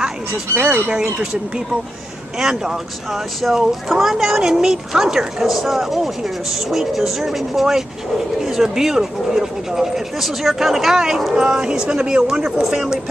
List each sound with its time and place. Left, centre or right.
2.3 s speech: centre
3.3 s speech: centre